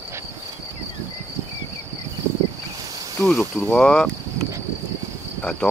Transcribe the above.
Toujours tout droit. Attends.